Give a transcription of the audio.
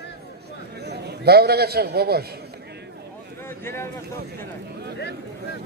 Davraga chiq, bobosh.